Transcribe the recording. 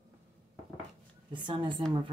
The sun is in reverse.